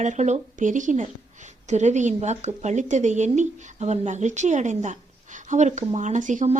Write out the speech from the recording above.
பெருகினர். துறவியின் வாக்கு பலித்ததை எண்ணி அவன் மகிழ்ச்சி அடைந்தான். அவருக்கு மானசீகமாக.